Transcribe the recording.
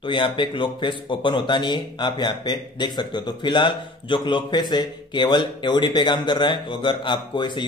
तो यहाँ पे clock face open होता नहीं है, आप यहाँ पे देख सकते हो। तो फिलहाल जो क्लॉक फेस है केवल एओडी पे काम कर रहा है। तो अगर आपको इसे